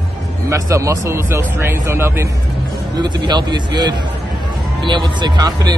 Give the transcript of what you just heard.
Messed up muscles, no strains, no nothing. Being able to be healthy is good. Being able to stay confident.